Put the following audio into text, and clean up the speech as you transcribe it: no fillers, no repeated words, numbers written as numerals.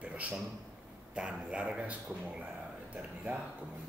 Pero son tan largas como la eternidad, como el